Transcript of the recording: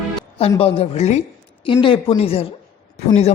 அன்பார்ந்தவர்களே, இன்றைய புனிதர் புனித